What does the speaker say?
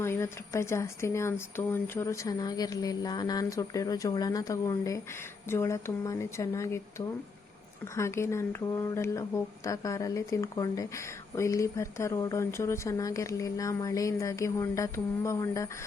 50 ರೂಪಾಯಿ ಜಾಸ್ತಿನೇ ಅನಿಸ್ತು, ಒಂಚೂರು ಚೆನ್ನಾಗಿರಲಿಲ್ಲ. ನಾನು ಸುಟ್ಟಿರೋ ಜೋಳನ ತಗೊಂಡೆ, ಜೋಳ ತುಂಬಾ ಚೆನ್ನಾಗಿತ್ತು. ಹಾಗೆ ನಾನು ರೋಡಲ್ಲಿ ಹೋಗ್ತಾ ಕಾರಲ್ಲಿ ತಿನ್ಕೊಂಡೆ. ಇಲ್ಲಿ ಬರ್ತಾ ರೋಡ್ ಒಂಚೂರು ಚೆನ್ನಾಗಿರಲಿಲ್ಲ, ಮಳೆಯಿಂದಾಗಿ ಹೊಂಡ, ತುಂಬ ಹೊಂಡ.